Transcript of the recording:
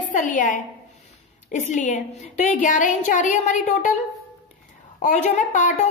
हिस्सा लिया है इसलिए। तो ये 11 इंच आ रही है हमारी टोटल। और जो मैं पार्टों